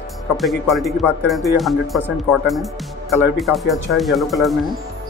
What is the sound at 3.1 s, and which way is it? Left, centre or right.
Speech, centre.